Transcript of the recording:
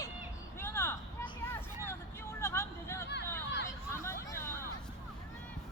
태연아, 주고 나서 뛰어 올라가면 되잖아, 그냥. 왜 가만히 있냐.